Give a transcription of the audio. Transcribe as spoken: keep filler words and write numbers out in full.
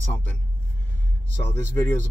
Something. So this video is